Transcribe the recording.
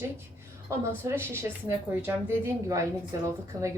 Ondan sonra şişesine koyacağım. Dediğim gibi ay ne güzel oldu, kına gibi.